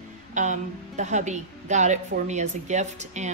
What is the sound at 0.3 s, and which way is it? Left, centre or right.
A woman's voice, right.